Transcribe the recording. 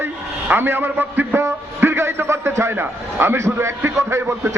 আমি আমার বক্তব্য দীর্ঘায়িত করতে চাই না, আমি শুধু একটি কথাই বলতে চাই।